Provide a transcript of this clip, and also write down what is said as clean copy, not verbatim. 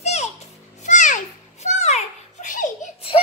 6, 5, 4, 3, 2.